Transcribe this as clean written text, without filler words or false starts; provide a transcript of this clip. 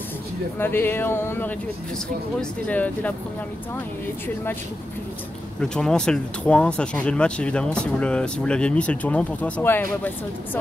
On aurait dû être plus rigoureuse dès la première mi-temps et tuer le match beaucoup plus vite. Le tournant, c'est le 3-1, ça a changé le match évidemment. Si vous l'aviez mis, c'est le tournant pour toi, ça? Ouais, ça.